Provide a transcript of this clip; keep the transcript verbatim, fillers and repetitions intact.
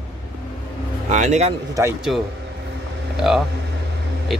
Nah, ini kan sudah hijau. Ya.